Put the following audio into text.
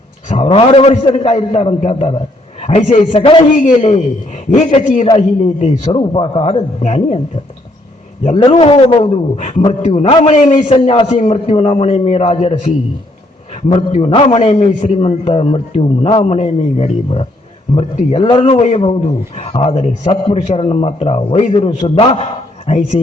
ಸಾವಿರಾರು ವರ್ಷ ತನಕ ಇರ್ತಾರಂತ ಹೇಳ್ತಾರೆ. ಐಸೆ ಸಕಲ ಹೀಗೇಲೆ ಏಕಚೀರ ಹೀಲೇತೆ ಸ್ವರೂಪಾಕಾರ ಜ್ಞಾನಿ ಅಂತ ಹೇಳ್ತಾರೆ. ಎಲ್ಲರೂ ಹೋಗಬಹುದು. ಮೃತ್ಯು ನಾ ಮಣೆ ಮೇ ಸನ್ಯಾಸಿ, ಮೃತ್ಯು ನಾ ಮಣೆ ಮೇ ರಾಜರಸಿ, ಮೃತ್ಯು ನಾ ಮಣೆ ಮೇ ಶ್ರೀಮಂತ, ಮೃತ್ಯು ನಾ ಮಣೆ ಮೇ ಗರೀಬ. ಮೃತ್ಯು ಎಲ್ಲರನ್ನೂ ಒಯ್ಯಬಹುದು, ಆದರೆ ಸತ್ಪುರುಷರನ್ನು ಮಾತ್ರ ಒಯ್ದರು ಸುದ್ದ ಐಸೆ.